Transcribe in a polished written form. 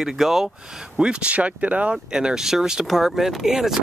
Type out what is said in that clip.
To go. We've checked it out in our service department, and it's